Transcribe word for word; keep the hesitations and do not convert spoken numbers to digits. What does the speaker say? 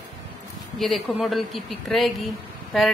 ये देखो मॉडल की पिक रहेगी।